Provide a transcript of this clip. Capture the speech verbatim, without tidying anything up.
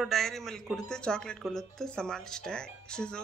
Diary milk கொடுத்து chocolate கொடுத்து சமாளிச்சிட்டேன். She's.